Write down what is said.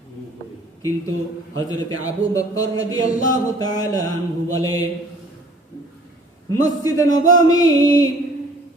কিন্তু হযরতে আবু বকর রাদিয়াল্লাহু তাআলা আনহু বলে, মসজিদে নববী।